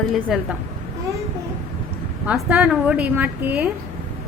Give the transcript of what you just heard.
వదిలేసి వెళ్తాం. వస్తావా నువ్వు డీమార్ట్కి?